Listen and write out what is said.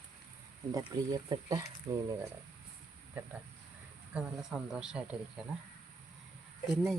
എന്റെ പ്രിയപ്പെട്ട മീനുകൾ കേട്ടോ, ഒക്കെ നല്ല സന്തോഷമായിട്ടിരിക്കണം. പിന്നെ.